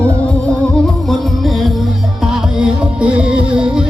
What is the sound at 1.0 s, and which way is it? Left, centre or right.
Music, centre.